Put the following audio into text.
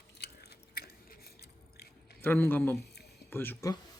삶은 거 한번 보여줄까?